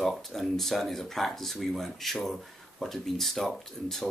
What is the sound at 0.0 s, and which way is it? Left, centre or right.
Speech, centre.